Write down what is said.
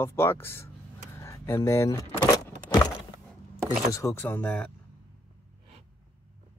Box, and then it just hooks on that.